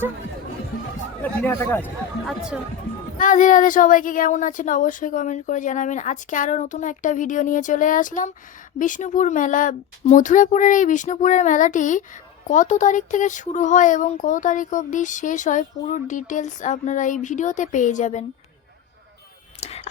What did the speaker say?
3000 টাকা আছে। আচ্ছা, রাধে রাধে সবাইকে, কেমন আছেন অবশ্যই কমেন্ট করে জানাবেন। আজকে আরও নতুন একটা ভিডিও নিয়ে চলে আসলাম বিষ্ণুপুর মেলা। মথুরাপুরের এই বিষ্ণুপুরের মেলাটি কত তারিখ থেকে শুরু হয় এবং কত তারিখ অবধি শেষ হয় পুরো ডিটেলস আপনারা এই ভিডিওতে পেয়ে যাবেন।